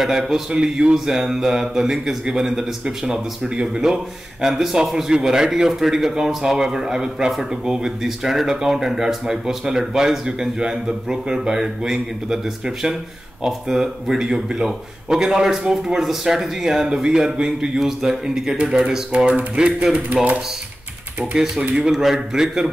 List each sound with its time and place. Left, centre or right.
0.0 s a man's voice: centre
21.4 s speech: centre